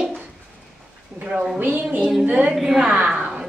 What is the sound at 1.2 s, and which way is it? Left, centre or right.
Speech, right.